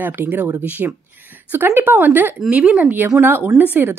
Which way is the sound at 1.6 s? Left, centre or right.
Right.